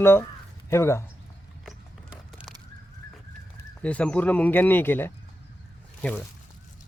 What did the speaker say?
हे बघा, हे संपूर्ण मुंग्यांनी हे केलं आहे. हे बघा.